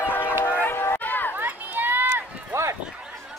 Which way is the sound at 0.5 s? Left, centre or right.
Left.